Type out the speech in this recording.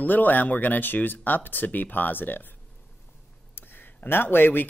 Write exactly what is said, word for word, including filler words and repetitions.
Little m, we're going to choose up to be positive. And that way we